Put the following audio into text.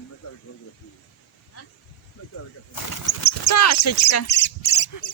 Пташечка.